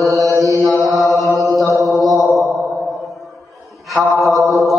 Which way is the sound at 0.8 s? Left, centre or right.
Centre.